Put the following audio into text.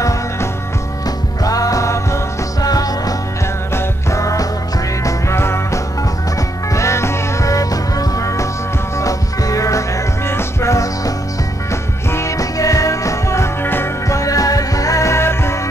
Problems to solve and a country to rob. Then he heard the rumors of fear and mistrust. He began to wonder what had happened.